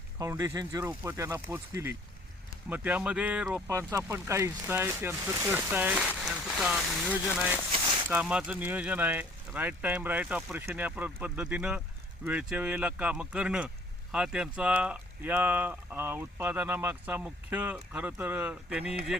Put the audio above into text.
फाउंडेशनची रोपं त्यांना पोच केली. मग त्यामध्ये रोपांचा पण काही हिस्सा आहे, त्यांचं कष्ट आहे, त्यांचं काम नियोजन आहे, कामाचं नियोजन आहे. Right time right operation या पद्धतीनं वेळच्या वेळेला कामं करणं हा त्यांचा या उत्पादनामागचा मुख्य खरं तर त्यांनी जे.